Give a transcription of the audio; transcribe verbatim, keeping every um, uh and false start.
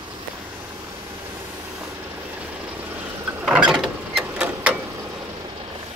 (no speech)